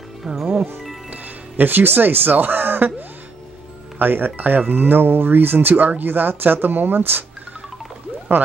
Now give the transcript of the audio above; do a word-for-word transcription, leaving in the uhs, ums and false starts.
Oh, if you say so. I, I have no reason to argue that at the moment. Oh,